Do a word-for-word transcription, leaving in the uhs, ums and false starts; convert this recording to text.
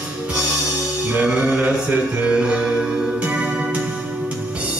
眠らせて。